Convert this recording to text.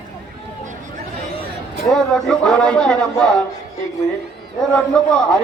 79 number, एक minute.